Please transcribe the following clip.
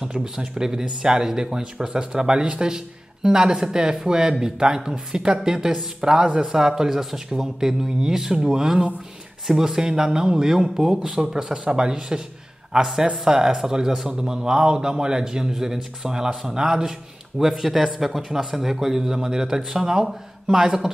Contribuições previdenciárias decorrentes de processos trabalhistas na DCTFWeb, tá? Então fica atento a esses prazos, essas atualizações que vão ter no início do ano. Se você ainda não leu um pouco sobre processos trabalhistas, acessa essa atualização do manual, dá uma olhadinha nos eventos que são relacionados. O FGTS vai continuar sendo recolhido da maneira tradicional, mas a